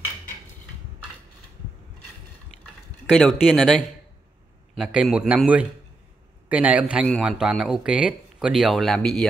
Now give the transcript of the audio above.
Cây đầu tiên ở đây là cây 150. Cây này âm thanh hoàn toàn là ok hết, có điều là bị.